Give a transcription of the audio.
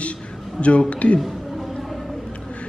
যোগ 3।